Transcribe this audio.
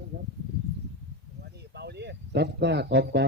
ตัดซากออกไป